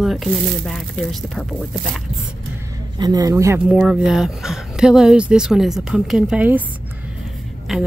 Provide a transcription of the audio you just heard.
Look, and then in the back there's the purple with the bats. And then we have more of the pillows. This one is a pumpkin face. And